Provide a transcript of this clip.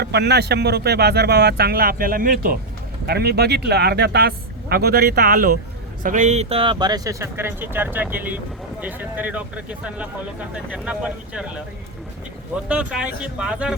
50-100 रुपये बाजारभाव हा चांगला आपल्याला मिळतो. कारण मी बघितलं, अर्ध्या तास अगोदर इथं आलो, सगळी इथं बऱ्याचशा शेतकऱ्यांशी चर्चा केली, जे शेतकरी डॉक्टर किसानला फॉलो करतात त्यांना पण विचारलं. होतं काय की बाजार.